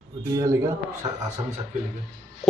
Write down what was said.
ওইটা ইয়া লেগা, আসামি সাক্ষী লেগে।